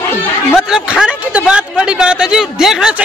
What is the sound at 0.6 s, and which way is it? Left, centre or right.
Speech, centre.